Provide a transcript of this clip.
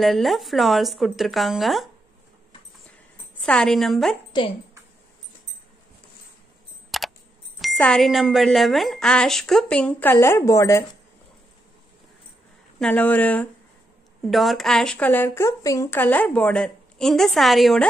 கலர்ல ஃப்ளவர்ஸ் கொடுத்துருக்காங்க. Saree number 10. Saree number 11 ஆஷ்க்கு pink colour border. நல்ல ஒரு டார்க் ஆஷ் கலருக்கு pink colour border. இந்த சாரியோட